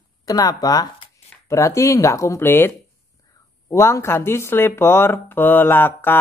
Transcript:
Kenapa? Berarti nggak komplit. Uang ganti selebor belaka.